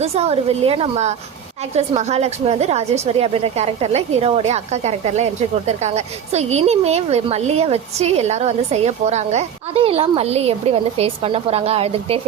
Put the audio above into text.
புதுசாக ஒரு வில்லியா நம்ம ஆக்ட்ரஸ் மகாலட்சுமி வந்து ராஜேஸ்வரி அப்படின்ற கேரக்டரில் ஹீரோவோடைய அக்கா கேரக்டரில் என்ட்ரி கொடுத்துருக்காங்க. ஸோ இனிமே மல்லியை வச்சு எல்லாரும் வந்து செய்ய போகிறாங்க. அதையெல்லாம் மல்லி எப்படி வந்து ஃபேஸ் பண்ண போகிறாங்க, அழுதுகிட்டே.